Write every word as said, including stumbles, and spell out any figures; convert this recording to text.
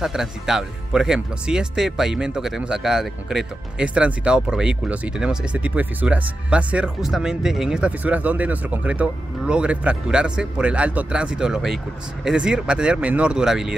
Transitable. Por ejemplo, si este pavimento que tenemos acá de concreto es transitado por vehículos y tenemos este tipo de fisuras, va a ser justamente en estas fisuras donde nuestro concreto logre fracturarse por el alto tránsito de los vehículos. Es decir, va a tener menor durabilidad.